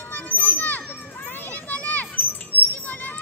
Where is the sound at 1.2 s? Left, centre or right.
Left.